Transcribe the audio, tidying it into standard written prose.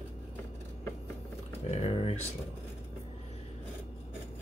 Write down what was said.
Very slow.